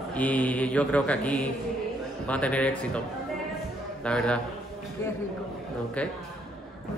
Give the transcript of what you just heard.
Y yo creo que aquí va a tener éxito, la verdad. Qué rico. Ok.